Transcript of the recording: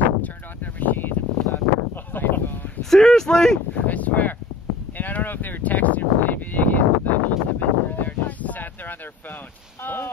Turned off their machines and pulled out their iPhones. Seriously? I swear. And I don't know if they were texting or playing video games, but the whole 10 minutes we were there, just sat there on their phone. Oh.